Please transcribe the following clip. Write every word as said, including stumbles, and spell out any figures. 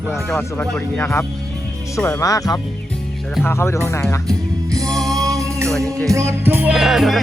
เมืองจังหวัดสุพรรณบุรีนะครับ สวยมากครับ เดี๋ยวจะพาเข้าไปดูข้างในนะ สวยจริงๆ